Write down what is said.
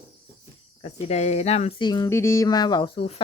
ก็สิได้นำสิ่งดีๆมาเว้าสู่